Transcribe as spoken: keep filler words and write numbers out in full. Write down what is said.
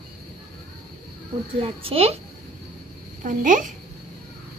ஊற்றியாச்சு. இப்போ வந்து.